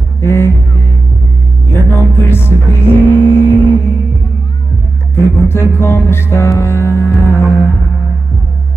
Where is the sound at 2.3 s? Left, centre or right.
Left.